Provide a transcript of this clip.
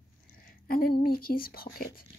And in Miki's pocket.